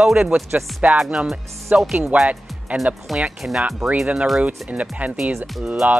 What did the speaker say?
Loaded with just sphagnum, soaking wet, and the plant cannot breathe in the roots, and Nepenthes love